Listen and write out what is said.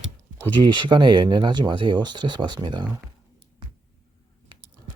굳이 시간에 연연하지 마세요. 스트레스 받습니다.